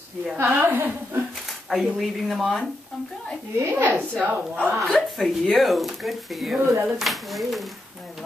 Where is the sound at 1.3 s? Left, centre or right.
Centre.